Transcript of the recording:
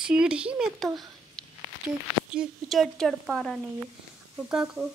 सीढ़ी में तो चढ़ चढ़ पा रहा नहीं है।